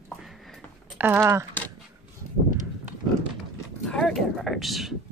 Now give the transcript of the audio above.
A car garage.